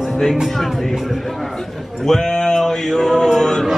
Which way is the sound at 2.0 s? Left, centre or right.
Centre.